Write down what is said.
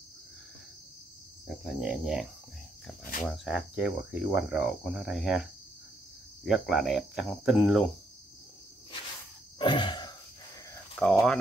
Rất là nhẹ nhàng. Các bạn quan sát chế hòa khí quanh rồ của nó đây ha, rất là đẹp trắng tinh luôn. Có.